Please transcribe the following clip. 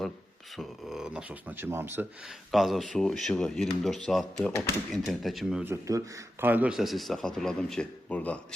Su nasosuna kimi hamısı. Qazı, su, işığı 24 saatdır. Optik internetə kimi mövcuddur. Koridor hissəsi isə xatırladım ki, burada.